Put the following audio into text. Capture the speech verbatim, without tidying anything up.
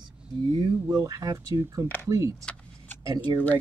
You will have to complete an irregular.